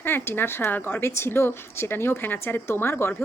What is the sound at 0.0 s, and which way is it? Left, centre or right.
Speech, left.